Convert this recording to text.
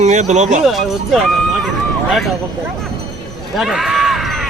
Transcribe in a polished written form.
లోపల. వద్దు, నా మాట విను. దాట. దాట.